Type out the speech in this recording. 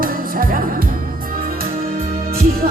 사랑. 비가.